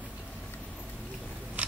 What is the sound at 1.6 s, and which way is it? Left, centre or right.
Scissors, right.